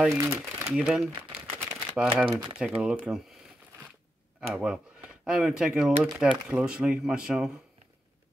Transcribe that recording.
Even, but I haven't taken a look. Well, I haven't taken a look that closely myself.